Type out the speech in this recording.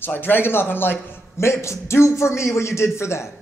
So I drag him up. I'm like, do for me what you did for them.